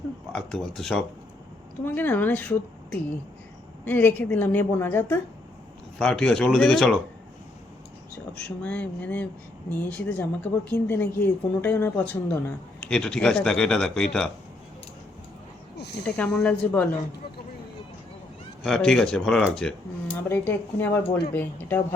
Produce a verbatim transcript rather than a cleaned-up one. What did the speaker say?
ফালতু ফালতু সব। তোমাকে না মানে সত্যি আমি রেখে দিলাম, নেবো না, যা তো। তা ঠিক আছে, অন্যদিকে চলো। সব সময় মানে নিয়ে এসে তো জামা কাপড় কিনতে নাকি কোনোটাই ওনার পছন্দ না। এটা ঠিক আছে, দেখো এটা, দেখো এটা। এটা কেমন লাগছে বলো? হ্যাঁ ঠিক আছে, ভালো লাগছে। হুম, আবার এটা এক্ষুনি আবার বলবে এটাও।